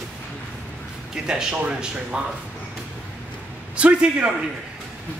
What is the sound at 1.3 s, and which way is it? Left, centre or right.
Speech, centre.